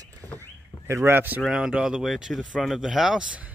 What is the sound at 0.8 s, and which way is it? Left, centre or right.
Speech, right.